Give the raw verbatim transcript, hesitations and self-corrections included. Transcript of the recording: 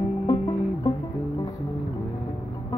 Goes away.